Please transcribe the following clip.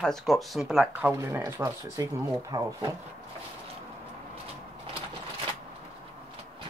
Has got some black coal in it as well, so it's even more powerful.